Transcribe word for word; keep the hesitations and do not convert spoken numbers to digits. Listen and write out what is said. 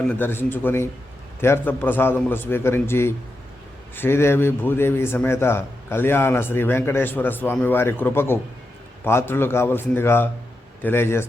దర్శించుకొని తీర్థప్రసాదములు స్వీకరించి శ్రీదేవి భూదేవి సమేత కళ్యాణ శ్రీ వెంకటేశ్వర స్వామి వారి కృపకు పాత్రులు కావలసిందిగా తెలియజేస్తారు.